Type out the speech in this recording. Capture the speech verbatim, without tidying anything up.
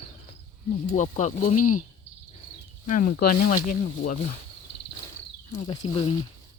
หมกบวบก็บ่มี มามื้อก่อนยังว่าเห็นหมกบวบอยู่ เฮาก็สิเบิ่ง